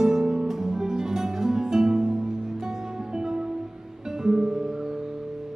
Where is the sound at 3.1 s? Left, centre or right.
Right.